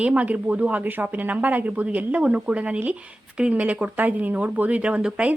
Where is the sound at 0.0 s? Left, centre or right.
Right.